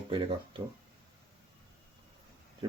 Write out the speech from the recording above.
Pelekakto.